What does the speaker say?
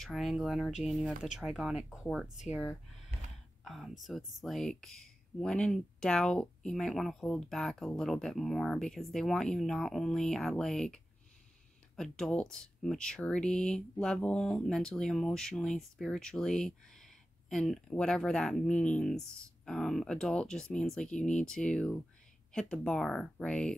Triangle energy, and you have the trigonic quartz here. So it's like, when in doubt, you might want to hold back a little bit more, because they want you not only at like adult maturity level, mentally, emotionally, spiritually, and whatever that means. Adult just means like you need to hit the bar, right?